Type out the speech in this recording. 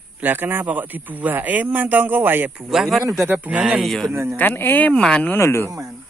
Lah, kenapa kok dibuang? Eman to, engko wae buah. Ini kan udah ada bunganya nih sebenarnya. Kan eman ngono lho. Eman.